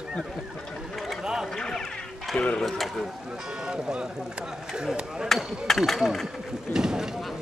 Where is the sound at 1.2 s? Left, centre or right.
Centre.